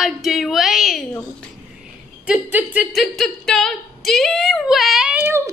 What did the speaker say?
I'm derailed. Derailed.